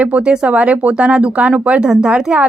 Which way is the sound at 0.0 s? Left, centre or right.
Right.